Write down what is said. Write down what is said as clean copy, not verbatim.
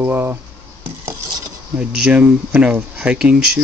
My gym, oh no, hiking shoe.